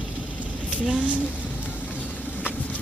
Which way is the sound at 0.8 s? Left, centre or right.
Right.